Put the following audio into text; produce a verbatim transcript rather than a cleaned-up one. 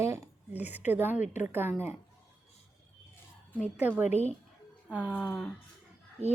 List தான் விட்டிருக்காங்க. மித்தபடி.